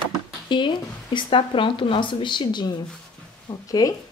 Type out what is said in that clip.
E está pronto o nosso vestidinho, ok?